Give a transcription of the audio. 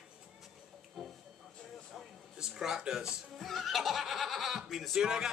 This crop does. I mean, Dude, I got.